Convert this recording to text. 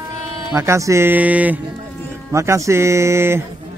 Makasih. Makasih.